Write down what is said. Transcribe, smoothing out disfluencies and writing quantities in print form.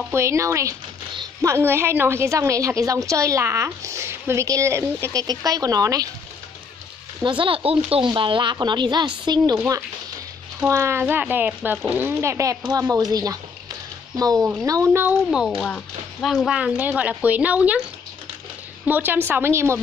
Quế nâu này. Mọi người hay nói cái dòng này là cái dòng chơi lá, bởi vì cái cây của nó này nó rất là um tùm và lá của nó thì rất là xinh đúng không ạ? Hoa rất là đẹp và cũng đẹp đẹp. Hoa màu gì nhỉ? Màu nâu nâu, màu vàng vàng, đây gọi là quế nâu nhá. 160.000 một.